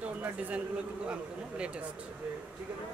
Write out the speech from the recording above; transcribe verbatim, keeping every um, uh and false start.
ওড়নার ডিজাইনগুলো কিন্তু আনকমন, লেটেস্ট।